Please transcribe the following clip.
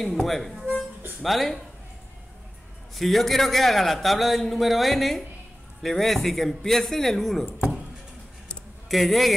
9, ¿vale? Si yo quiero que haga la tabla del número n, le voy a decir que empiece en el 1, que llegue.